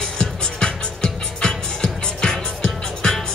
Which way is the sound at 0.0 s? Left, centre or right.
Centre.